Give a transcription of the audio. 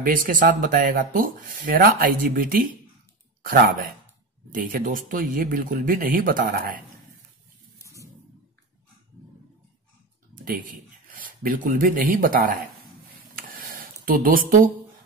Base के साथ बताएगा तो मेरा IGBT खराब है। देखिए दोस्तों, ये बिल्कुल भी नहीं बता रहा है, देखिए बिल्कुल भी नहीं बता रहा है। तो दोस्तों,